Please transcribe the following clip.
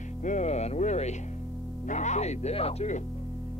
Yeah, and weary. Little shade there, too.